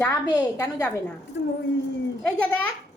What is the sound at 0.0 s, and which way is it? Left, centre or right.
A woman's voice, centre.